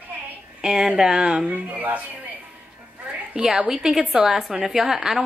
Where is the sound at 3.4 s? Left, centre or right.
Centre.